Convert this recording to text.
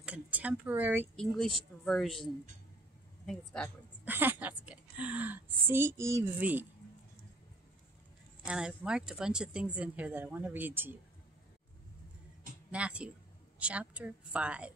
Contemporary English Version. I think it's backwards. That's okay. CEV. And I've marked a bunch of things in here that I want to read to you. Matthew chapter 5.